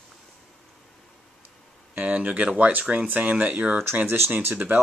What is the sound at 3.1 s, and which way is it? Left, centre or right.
Speech, right.